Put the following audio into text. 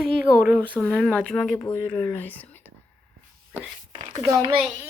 쓰기가 어려워서 맨 마지막에 보여드리려 했습니다. 그 다음에.